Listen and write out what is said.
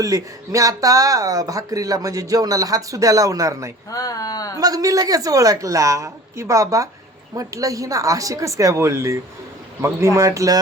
बोलली, मी आता भाकरीला म्हणजे जेवणाला हात सुद्धा लावणार नाही. मग मी लगेच ओळखला की बाबा, म्हटलं ही ना अशी कस काय बोलली. मग मी म्हटलं.